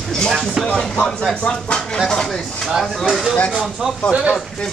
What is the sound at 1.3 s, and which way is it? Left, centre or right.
Stir, left.